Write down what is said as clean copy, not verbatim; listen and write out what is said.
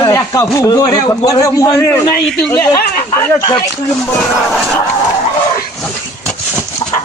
લે, કહું ઉભો રે, ઉભો રે, માનતો નહીં તું લે.